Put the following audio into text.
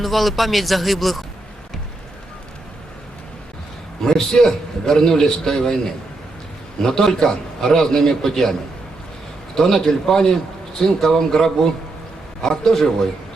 Вшанували пам'ять загиблих. Мы все вернулись с той войны, но только разными путями. Кто на тюльпане, в цинковом гробу, а кто живой.